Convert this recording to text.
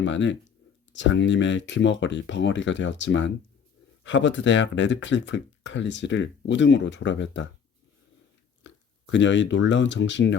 만에 장님의 귀머거리 벙어리가 되었지만 하버드 대학 레드클리프 칼리지를 우등으로 졸업했다. 그녀의 놀라운 정신력.